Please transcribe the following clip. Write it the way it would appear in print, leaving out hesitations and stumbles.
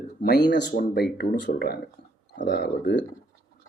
-1/2ன்னு சொல்கிறாங்க. அதாவது